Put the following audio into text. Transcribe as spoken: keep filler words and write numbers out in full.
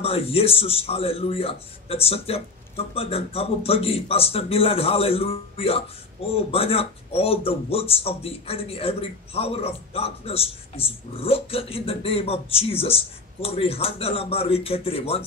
Yesus, haleluya. Dan setiap tempat yang kamu pergi, Pastor Milan, haleluya. Oh, banyak, all the works of the enemy, every power of darkness is broken in the name of Jesus. Once.